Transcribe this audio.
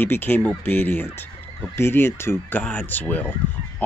He became obedient, obedient to God's will.